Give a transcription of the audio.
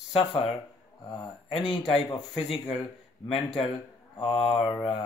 Suffer any type of physical, mental, or